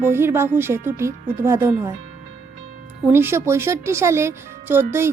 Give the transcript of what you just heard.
বহির্বাহু সেতুটির উদ্বোধন হয়। 1965 সালের 14ই